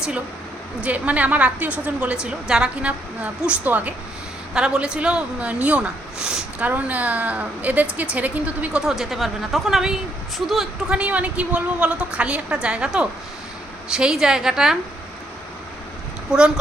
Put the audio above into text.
যে মানে আমার আত্মীয় স্বজন বলেছিল, যারা কিনা পুষতো আগে, তারা বলেছিল নিও না, কারণ এদেরকে ছেড়ে কিন্তু তুমি কোথাও যেতে পারবে না। তখন আমি শুধু একটুখানি মানে কি বলবো বলো তো, খালি একটা জায়গা তো, সেই জায়গাটা পূরণ।